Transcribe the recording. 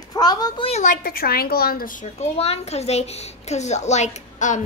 Probably like the triangle on the circle one, cause like.